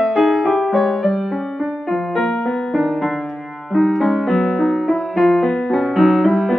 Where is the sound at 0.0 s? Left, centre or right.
Centre.